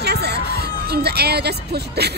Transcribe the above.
Just in the air, just push down.